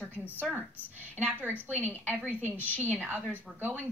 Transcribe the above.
Her concerns. And after explaining everything she and others were going